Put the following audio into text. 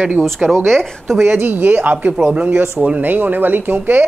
Use करोगे तो भैया जी ये आपकी प्रॉब्लम जो है सोल्व नहीं होने वाली, क्योंकि।